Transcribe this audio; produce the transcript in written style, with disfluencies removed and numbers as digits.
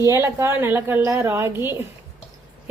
ஏலக்காய், நிலக்கடலை, ராகி.